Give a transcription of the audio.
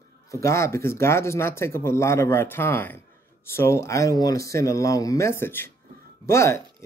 for God, because God does not take up a lot of our time. So I don't want to send a long message. But